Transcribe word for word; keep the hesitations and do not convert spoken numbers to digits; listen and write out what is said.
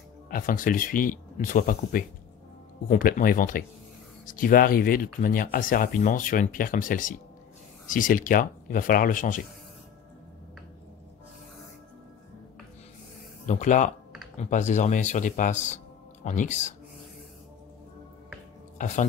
afin que celui-ci ne soit pas coupé ou complètement éventré. Ce qui va arriver de toute manière assez rapidement sur une pierre comme celle-ci. Si c'est le cas, il va falloir le changer. Donc là, on passe désormais sur des passes en X afin